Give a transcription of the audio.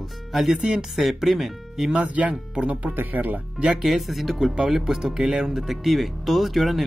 Al día siguiente se deprimen, y más Yang por no protegerla, ya que él se siente culpable puesto que él era un detective. Todos lloran en